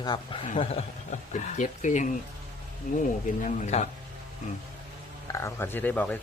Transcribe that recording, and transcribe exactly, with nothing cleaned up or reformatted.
ครับ อืมเป็นเจ็ดก็ยังงูเป็นหยังมัน ครับ อืม เอาขันสิได้บอก